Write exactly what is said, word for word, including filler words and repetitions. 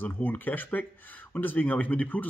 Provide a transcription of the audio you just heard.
So einen hohen Cashback und deswegen habe ich mir die Plutus